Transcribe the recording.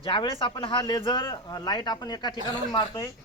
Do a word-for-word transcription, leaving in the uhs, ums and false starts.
ज्यावेळेस आपण हा लेझर लाईट आपण एका ठिकाणाहून मारतोय.